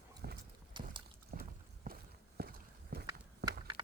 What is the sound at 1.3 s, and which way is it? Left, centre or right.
Boat, right.